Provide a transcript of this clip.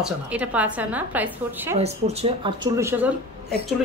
এটা 5 আনা। প্রাইস পড়ছে? প্রাইস পড়ছে 48,000।